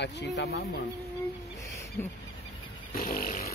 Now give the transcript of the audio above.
Ratinho tá mamando.